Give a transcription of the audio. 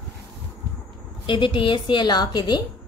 ఇది TSA lock. ఇది.